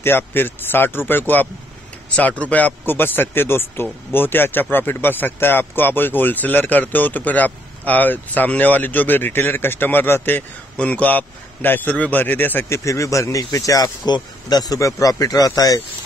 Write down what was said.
आप फिर 60 रुपये को आप 60 रुपये आपको बच सकते हैं दोस्तों। बहुत ही अच्छा प्रॉफिट बच सकता है आपको। आप एक होलसेलर करते हो तो फिर आप सामने वाले जो भी रिटेलर कस्टमर रहते उनको आप 250 रुपये भरनी दे सकते, फिर भी भरने के पीछे आपको 10 रुपये प्रॉफिट रहता है।